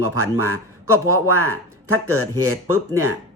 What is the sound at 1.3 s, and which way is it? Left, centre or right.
Speech, right.